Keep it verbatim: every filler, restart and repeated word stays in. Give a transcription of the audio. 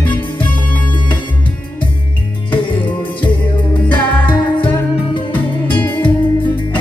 Chiều chiều ra sân.